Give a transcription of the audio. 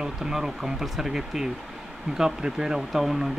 అవుతున్నారో కంపల్సరీగా అయితే ఇంకా ప్రిపేర్ అవుతూ ఉండండి.